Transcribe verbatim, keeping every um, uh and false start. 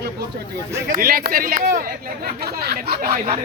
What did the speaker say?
Relax, relax.